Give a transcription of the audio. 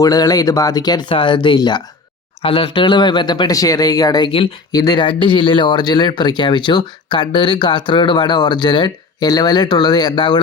സ്കൂളുകളെ ഇത് ബാധിക്കാൻ സാധ്യതയില്ല. അലർട്ടുകളുമായി ബന്ധപ്പെട്ട് ഷെയർ ചെയ്യുകയാണെങ്കിൽ ഇന്ന് രണ്ട് ജില്ലയിൽ ഓറഞ്ച് അലർട്ട് പ്രഖ്യാപിച്ചു. കണ്ണൂരും കാസർഗോഡുമാണ് orange alert. Yellow alert ഉള്ളത് എറണാകുളം.